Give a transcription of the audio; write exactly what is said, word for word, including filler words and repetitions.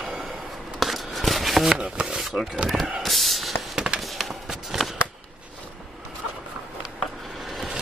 Nothing else. Okay.